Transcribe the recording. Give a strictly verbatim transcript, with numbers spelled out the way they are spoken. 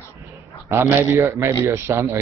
Uh, maybe your maybe your son or.